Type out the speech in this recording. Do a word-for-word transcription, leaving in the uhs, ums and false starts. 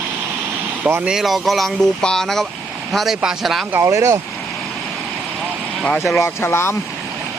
ตอนนี้เรากำลังดูปลานะครับ ถ้าได้ปลาฉลามเก่าเลยเด้อ ปลาฉลอกฉลาม